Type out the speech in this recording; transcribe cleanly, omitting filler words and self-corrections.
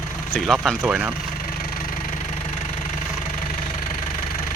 สีรอบคันสวยนะครับ